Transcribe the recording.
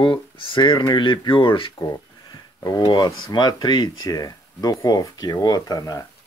Сырную лепешку. Вот, смотрите, в духовке, вот она.